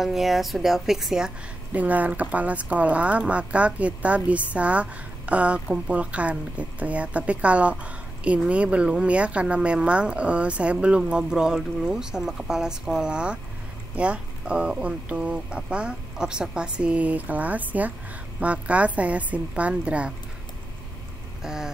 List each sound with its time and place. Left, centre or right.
0.0 s a woman's voice: centre
1.7 s speech: centre
21.4 s vehicle: centre